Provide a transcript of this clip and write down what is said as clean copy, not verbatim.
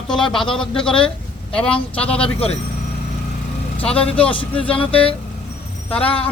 তোলায় বাধা করে এবং চাঁদা দাবি করে। চাঁদা দিতে অস্বীকৃতি জানাতে তারা।